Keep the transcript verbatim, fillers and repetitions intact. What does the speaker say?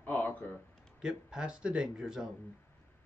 Oh, okay. Get past the danger zone.